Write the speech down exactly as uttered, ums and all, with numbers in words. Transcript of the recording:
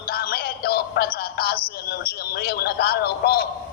ตาไม่ให้จอประสาทตาเสื่อมเสื่อมเร็วนะคะ เราก็